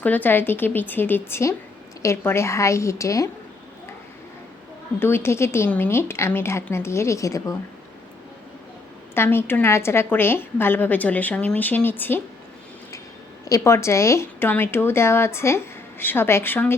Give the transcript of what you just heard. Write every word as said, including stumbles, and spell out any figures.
গুলো চারিদিকে বিছিয়ে দিচ্ছি। এরপরে হাই হিটে দুই থেকে তিন মিনিট আমি ঢাকনা দিয়ে রেখে দেব। তা আমি একটু নাড়াচাড়া করে ভালোভাবে ঝোলের সঙ্গে মিশিয়ে নিচ্ছি। এ পর্যায়ে টমেটোও দেওয়া আছে, সব একসঙ্গে।